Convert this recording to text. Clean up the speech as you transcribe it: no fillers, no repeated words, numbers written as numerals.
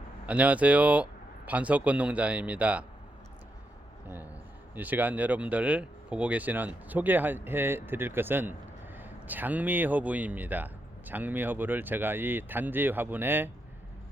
안녕하세요. 반석꽃 농장입니다. 이 시간 여러분들 보고 계시는 소개해 드릴 것은 장미 허브입니다. 장미 허브를 제가 이 단지 화분에